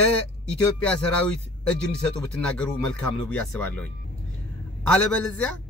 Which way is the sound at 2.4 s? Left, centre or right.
Centre.